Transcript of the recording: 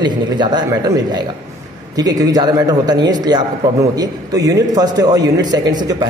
लिखने के लिए ज़्यादा मैटर मिल जाएगा, ठीक है, क्योंकि ज़्यादा मैटर होता नहीं है इसलिए आपको प्रॉब्लम होती है। तो यूनिट फर्स्ट और यूनिट सेकंड से जो पहला